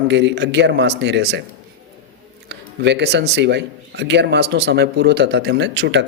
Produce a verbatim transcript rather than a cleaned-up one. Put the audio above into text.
કામગીરી અગિયાર માસની રહેશે. વેકેશન સિવાય અગિયાર માસનો સમય પૂરો થતાં તેમને છૂટા.